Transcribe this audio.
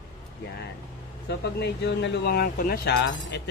Yan. So pag medyo naluwangan ko na siya, ito.